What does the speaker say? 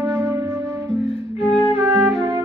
(no speech)